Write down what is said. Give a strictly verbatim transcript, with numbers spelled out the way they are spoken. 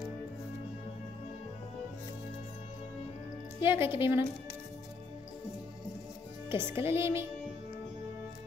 Ja kaikki viimeinen. Keskelle liimi.